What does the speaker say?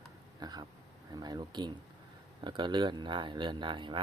นะครับเห็นไหมลูกกลิ้ง แล้วก็เลื่อนได้เลื่อนได้เห็นปะ